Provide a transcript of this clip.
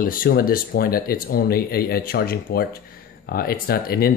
Assume at this point that it's only a charging port. It's not an